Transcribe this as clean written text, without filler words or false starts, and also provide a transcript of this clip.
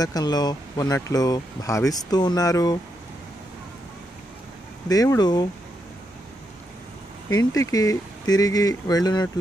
బంధకంలో ఉన్నట్లు భావిస్తూ ఉన్నారు. దేవుడు ఇంటికి తిరిగి వెళ్ళునట్లు.